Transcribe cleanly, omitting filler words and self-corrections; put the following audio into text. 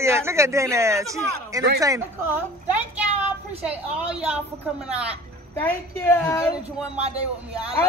Look at Dana. She entertaining. Thank y'all. I appreciate all y'all for coming out. Thank you. And enjoying my day with me. I